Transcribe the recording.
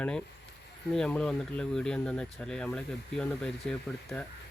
ഇന്ന് നമ്മൾ വന്നിട്ടുള്ള വീഡിയോ എന്താണെന്ന് വെച്ചാൽ നമ്മളെ ഗപ്പി ഒന്ന് പരിചയപ്പെടുത്തുക.